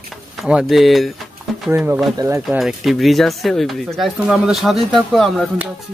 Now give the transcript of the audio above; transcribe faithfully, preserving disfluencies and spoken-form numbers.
আমাদের রহিমাবাদ এলাকার একটি ব্রিজ আছে, ওই ব্রিজ। গাইস, তোমরা আমাদের সাথেই থাকো, আমরা এখন যাচ্ছি।